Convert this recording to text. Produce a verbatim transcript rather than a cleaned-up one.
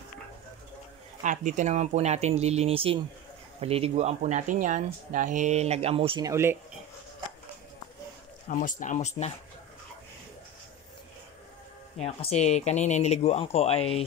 At dito naman po natin lilinisin. Paliliguan po natin yan dahil nag-amosi na uli. Amos na amos na. Yan, kasi kanina niliguan ko ay